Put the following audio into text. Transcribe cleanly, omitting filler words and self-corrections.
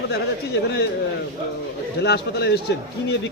দেখা যাচ্ছে যে এখানে জেলা হাসপাতালে এসেছেন, কি নিয়ে?